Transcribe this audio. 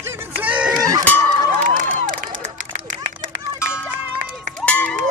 You can see!